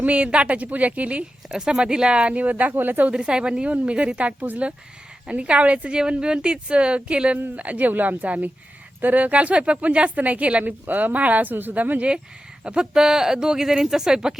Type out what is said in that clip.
मी ताटाची पूजा केली, समाधीला निवद दाखवला चौधरी साहेबांनी येऊन. मी घरी ताट पूजलं आणि कावळ्याचं जेवण बिवण तीच केलं आणि जेवलो आमचं आम्ही. तर काल स्वयंपाक पण जास्त नाही केला मी, म्हाळा असून सुद्धा, म्हणजे फक्त दोघी जणींचा स्वयंपाक.